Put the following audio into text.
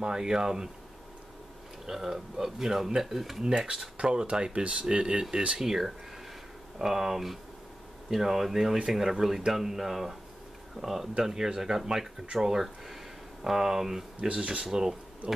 My you know, next prototype is here. You know, and the only thing that I've really done here is I got microcontroller. This is just a little